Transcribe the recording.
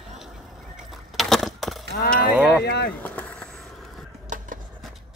איי, איי, איי.